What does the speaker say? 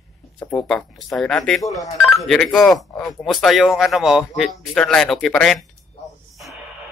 Sa pupa, kumustahin natin. Jericho, oh, kumusta yung ano mo, stern line, okay pa rin?